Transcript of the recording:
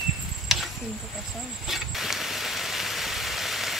Cinco personas.